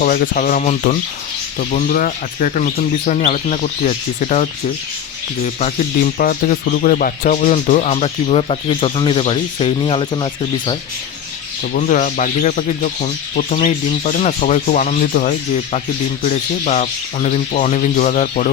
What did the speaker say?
সবাইকে সাদর আমন্ত্রণ। তো বন্ধুরা, আজকে একটা নতুন বিষয় নিয়ে আলোচনা করতে যাচ্ছি, সেটা হচ্ছে যে পাখির ডিম পাড়া থেকে শুরু করে বাচ্চা হওয়া পর্যন্ত আমরা কীভাবে পাখিকে যত্ন নিতে পারি, সেই নিয়ে আলোচনা আজকের বিষয়। তো বন্ধুরা, বাজরিগার পাখির যখন প্রথমেই ডিম পাড়ে না, সবাই খুব আনন্দিত হয় যে পাখি ডিম পেড়েছে বা অনেকদিন জোড়া দেওয়ার পরেও।